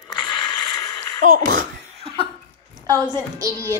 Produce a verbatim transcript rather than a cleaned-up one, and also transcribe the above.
Oh, I was an idiot.